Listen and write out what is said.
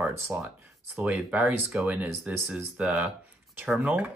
Card slot. So the way the batteries go in is this is the terminal.